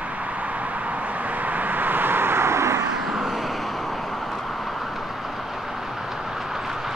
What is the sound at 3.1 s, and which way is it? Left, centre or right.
Vehicle, centre.